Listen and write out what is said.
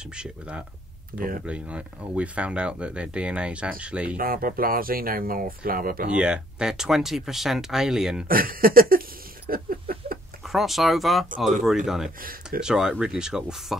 Some shit with that. Probably like, oh, we found out that their DNA is actually blah blah blah xenomorph blah blah blah. Yeah, they're 20% alien. Crossover. Oh, they've already done it. It's all right. Ridley Scott will fuck.